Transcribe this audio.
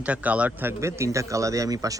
তিনটা কালার থাকবে, তিনটা কালারে আমি পাশে।